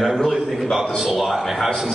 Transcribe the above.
I really think about this a lot, and I have since.